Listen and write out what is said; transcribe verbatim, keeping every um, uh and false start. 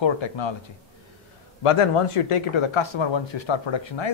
Core technology. But then once you take it to the customer, once you start productionizing,